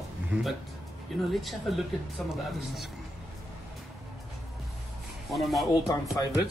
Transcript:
But, you know, let's have a look at some of the other stuff. One of my all-time favorites.